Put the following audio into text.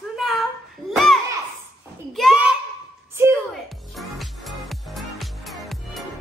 So now, let's get to it.